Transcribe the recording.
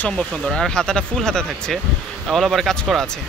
সম্ভব সুন্দর। আর হাতাটা ফুল হাতা থাকছে, অল ওভার কাজ করা আছে।